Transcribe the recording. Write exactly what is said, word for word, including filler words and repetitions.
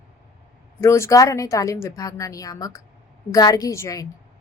રોજગાર અને તાલીમ વિભાગના નિયામક ગાર્ગી જૈન.